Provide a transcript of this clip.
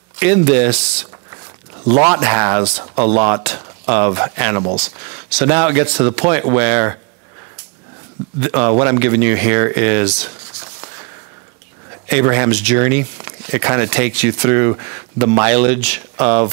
In this, Lot has a lot of animals. So now it gets to the point where what I'm giving you here is Abraham's journey. It kind of takes you through the mileage of